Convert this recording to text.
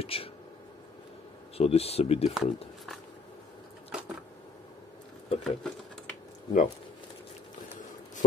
So this is a bit different. Okay, now.